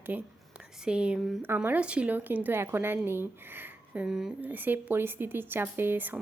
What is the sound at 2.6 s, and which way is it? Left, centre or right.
Speech, right.